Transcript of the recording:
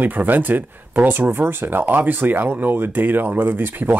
Prevent it, but also reverse it. Now, obviously, I don't know the data on whether these people